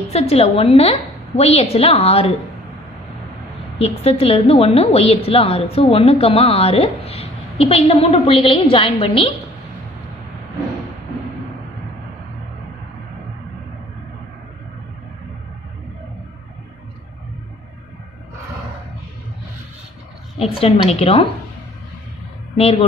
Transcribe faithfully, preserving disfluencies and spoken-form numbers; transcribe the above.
X அச்சில் ஒன்று, Y அச்சில் ஆறு. எக்ஸ் அச்சிலிருந்து ஒன்று, ஒய் அச்சில் ஆறு. ஸோ ஒன்று கமா ஆறு. இப்போ இந்த மூன்று புள்ளிகளையும் ஜாயின் பண்ணி எக்ஸ்டெண்ட் பண்ணிக்கிறோம். நேர்கோடு.